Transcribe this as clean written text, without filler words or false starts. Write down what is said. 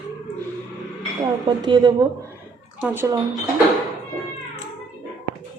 তারপর দিয়ে দেবো কাঁচা লঙ্কা।